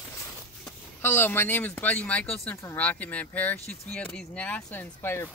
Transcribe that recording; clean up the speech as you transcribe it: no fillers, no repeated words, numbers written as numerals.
Hello, my name is Buddy Michelson from Rocketman Parachutes. We have these NASA-inspired